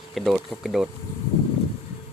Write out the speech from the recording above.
กระโดดครับกระโดด